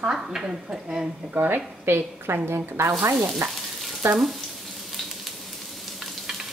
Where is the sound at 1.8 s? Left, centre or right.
Right.